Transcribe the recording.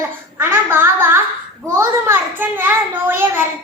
ஆனா பாபா கோதுமை அரைச்சு அந்த நோயை.